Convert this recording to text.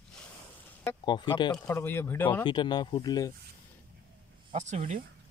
কফিটা না ফুটলে আসছে ভিডিও।